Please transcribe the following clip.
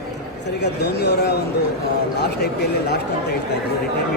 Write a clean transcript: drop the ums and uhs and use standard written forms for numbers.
Sir, ಈಗ ಧೋನಿ ಅವರ ಒಂದು last IPL last ಅಂತ ಹೇಳ್ತಾ ಇದ್ರು, ರಿಟೈರ್ಮೆಂಟ್.